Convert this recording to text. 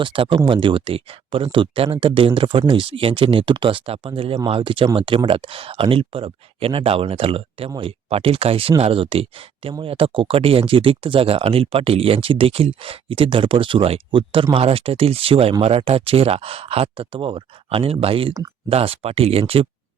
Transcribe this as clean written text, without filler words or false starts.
व्यवस्थापक मंत्री होते. परंतु त्यानंतर देवेंद्र फडणवीस यांच्या नेतृत्वात स्थापन झालेल्या महायुतीच्या मंत्रिमंडळात अनिल परब यांना डावलण्यात आलं. त्यामुळे पाटील काहीसे नाराज होते. त्यामुळे आता कोकाटे यांची रिक्त जागा अनिल पाटील यांची देखील इथे धडपड सुरू आहे. उत्तर महाराष्ट्रातील शिवाय मराठा चेहरा हा तत्वावर अनिल भाईदास पाटील यांचे.